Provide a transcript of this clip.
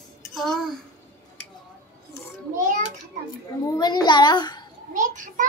हाँ। मेरा खत्म। मुंह में नहीं जा रहा। मैं खत्म।